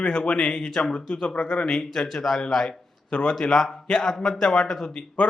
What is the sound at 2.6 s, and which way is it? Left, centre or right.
A man's voice, left.